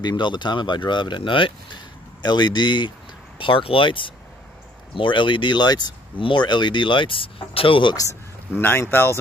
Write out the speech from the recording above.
Beamed all the time if I drive it at night. LED park lights, more LED lights, more LED lights, tow hooks, 9,000